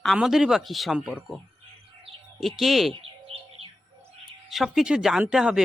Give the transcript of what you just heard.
আমাদেরই বা কী সম্পর্ক, এ কে, সব কিছু জানতে হবে।